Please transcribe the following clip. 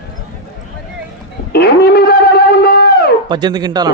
ఎనిమిదవ round. 18 quintal.